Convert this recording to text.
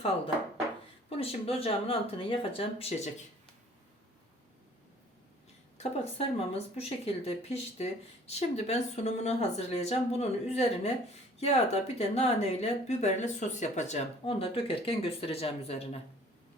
Kaldı. Bunu şimdi ocağımın altını yakacağım, pişecek. Kabak sarmamız bu şekilde pişti. Şimdi ben sunumunu hazırlayacağım. Bunun üzerine yağda bir de naneyle biberli sos yapacağım. Onu da dökerken göstereceğim üzerine.